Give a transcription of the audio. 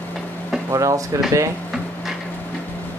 What else could it be?